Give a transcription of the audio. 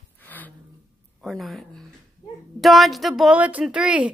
Or not. Dodge the bullets in 3,